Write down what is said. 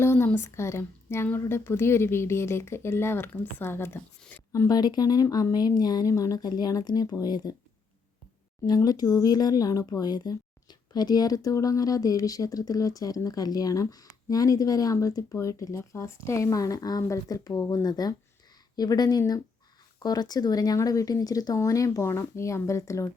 Hello നമസ്കാരം. ഞങ്ങളുടെ പുതിയൊരു വീഡിയോയിലേക്ക് എല്ലാവർക്കും സ്വാഗതം. അമ്പാടിക്കണ്ണനും അമ്മയും ഞാനുമാണ് കല്യാണത്തിന് പോയത്. ഞങ്ങൾ ടൂ വീലറിലാണ് പോയത്. പരിയാരത്തുകുളങ്ങര ദേവീക്ഷേത്രത്തിൽ വെച്ചായിരുന്നു കല്യാണം. ഞാൻ ഇതുവരെ അമ്പലത്തിൽ പോയിട്ടില്ല. ഫസ്റ്റ് ടൈമാണ് ആ അമ്പലത്തിൽ പോകുന്നത്. ഇവിടെ നിന്നും കുറച്ച് ദൂരം, ഞങ്ങളുടെ വീട്ടിൽ നിന്ന് ഇച്ചിരി തോനേം പോകണം ഈ അമ്പലത്തിലോട്ട്.